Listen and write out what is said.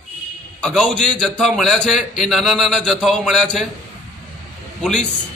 અગાઉ જે જથ્થા મળ્યા છે એ નાના નાના જથ્થાઓ મળ્યા છે. પોલીસ.